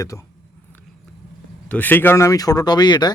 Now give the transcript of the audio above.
তো সেই কারণে আমি ছোটো টবেই এটা।